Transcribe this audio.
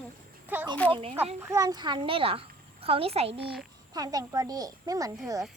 เธอคบกับเพื่อนฉันได้เหรอ เขานิสัยดี แถมแต่งตัวดีไม่เหมือนเธอ